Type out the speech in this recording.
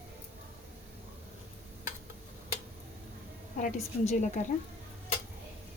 అర tea spoon జీలకర్ర.